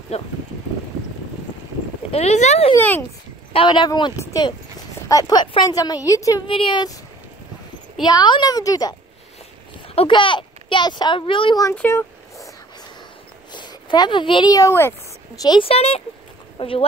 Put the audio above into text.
No. There's other things I would ever want to do. Like put friends on my YouTube videos. Yeah, I'll never do that. Okay, yes, I really want to. If I have a video with Jace on it, or Joelle.